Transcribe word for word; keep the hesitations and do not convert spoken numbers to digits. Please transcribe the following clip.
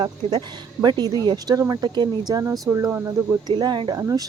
ಆಗ್ತಿದೆ. ಬಟ್ ಇದು ಎಷ್ಟರ ಮಟ್ಟಕ್ಕೆ ನಿಜಾನೋ ಸುಳ್ಳು ಅನ್ನೋದು ಗೊತ್ತಿಲ್ಲ. ಆ್ಯಂಡ್ ಅನುಷ್.